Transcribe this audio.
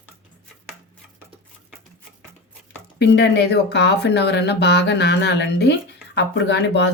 పిండి అనేది ఒక half an hour అన్న బాగా నానాలండి, అప్పుడు కానీ.